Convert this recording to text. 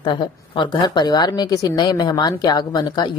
है और घर परिवार में किसी नए मेहमान के आगमन का।